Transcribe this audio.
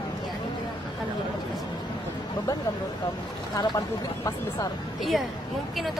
Ya, itu yang akan menjadi motivasi. Beban nggak menurut kamu? Harapan publik pasti besar. Iya, mungkin untuk